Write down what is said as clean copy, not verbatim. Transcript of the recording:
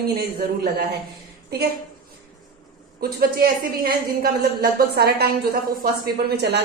इन्हें जरूर लगा है, ठीक है। कुछ बच्चे ऐसे भी हैं जिनका मतलब लगभग सारा टाइम जो था वो फर्स्ट पेपर में चला।